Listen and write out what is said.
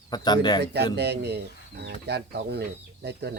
พระจันทร์แดง พระจันทร์แดงนี่อาจารย์ตองนี่ได้ตัวไหน